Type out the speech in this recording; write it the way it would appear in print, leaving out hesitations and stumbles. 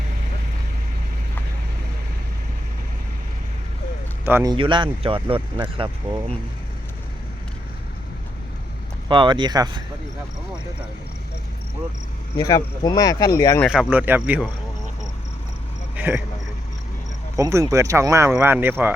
ตอนนี้อยู่ลานจอดรถนะครับผม พ่อสวัสดีครับ สวัสดีครับ เอามอเตอร์ไซค์ นี่ครับ ผมมาคันเหลืองนะครับ รถแอปวิว ผมเพิ่งเปิดช่องมาเมื่อวานนี้พ่อ